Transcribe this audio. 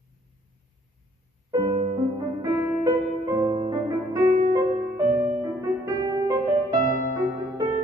(no speech)